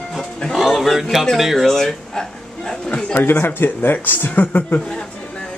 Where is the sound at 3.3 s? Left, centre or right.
Left.